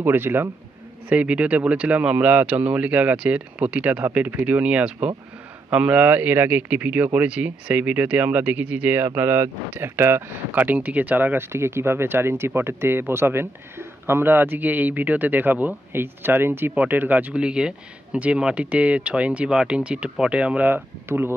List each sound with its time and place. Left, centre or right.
0.0 s speech: right
1.0 s a man's voice: right
11.3 s speech: right
17.4 s a man's voice: centre
21.1 s speech: right